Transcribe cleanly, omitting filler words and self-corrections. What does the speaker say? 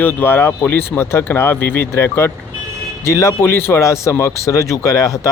દ્વારા પોલીસ મથકના વિવિધ રેકોર્ડ જિલ્લા પોલીસ વડા સમક્ષ રજૂ કર્યા હતા.